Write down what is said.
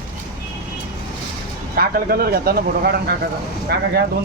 काकाला colour घेताना photo काढा ना काकाचा. काका घ्या दोन.